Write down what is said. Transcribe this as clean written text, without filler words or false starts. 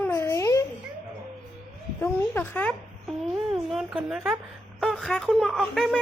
ไหน ตรงนี้เหรอครับ นอนก่อนนะครับเออขาคุณหมอออกได้ไหม